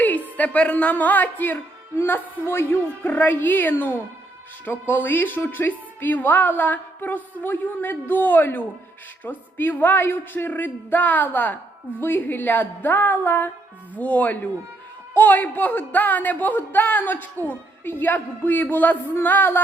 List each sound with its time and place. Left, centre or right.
0.0 s a woman's voice: left
19.1 s music: left